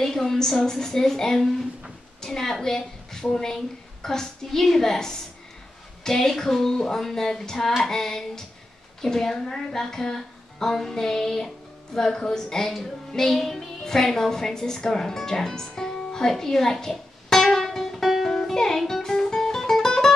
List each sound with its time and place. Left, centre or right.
0.0 s a woman's voice: centre
13.4 s music: centre
13.8 s a woman's voice: centre
14.9 s music: centre
18.0 s music: centre
18.3 s music: centre